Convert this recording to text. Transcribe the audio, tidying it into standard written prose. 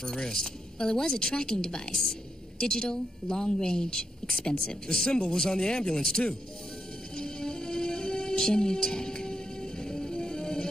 Her wrist. Well, it was a tracking device. Digital, long range, expensive. The symbol was on the ambulance, too. Genutech.